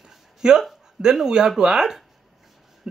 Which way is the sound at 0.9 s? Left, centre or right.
Centre.